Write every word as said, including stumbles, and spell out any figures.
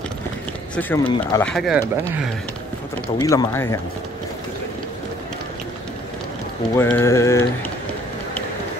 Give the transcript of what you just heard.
Session من على حاجة بقالها فترة طويلة معايا يعني. و.